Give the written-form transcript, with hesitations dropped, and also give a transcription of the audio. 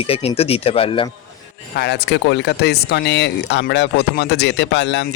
কিন্তু দিতে পারলাম। আর আজকে কলকাতা ইস্কনে আমরা প্রথমত যেতে পারলাম।